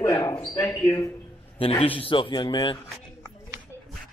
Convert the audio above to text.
Well, thank you. Introduce yourself, young man.